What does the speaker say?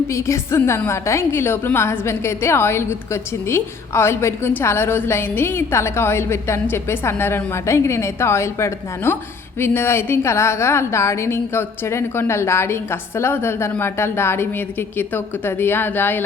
పీకేస్తుంది అనమాట. ఇంక ఈ లోపల మా హస్బెండ్కి అయితే ఆయిల్ గుర్తుకొచ్చింది. ఆయిల్ పెట్టుకుని చాలా రోజులు అయింది, తలకు ఆయిల్ పెట్టానని చెప్పేసి అన్నారనమాట. ఇంక నేనైతే ఆయిల్ పెడుతున్నాను. విన్నది అయితే ఇంక అలాగా వాళ్ళ డాడీని ఇంకా వచ్చాడు అనుకోండి, వాళ్ళ డాడీ ఇంక అస్సలు వదలదు అనమాట. వాళ్ళ డాడీ మీదకి ఎక్కి తొక్కుతుంది, అలా ఇలా.